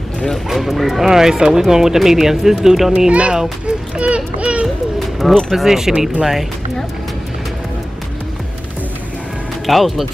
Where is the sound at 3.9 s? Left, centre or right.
Right.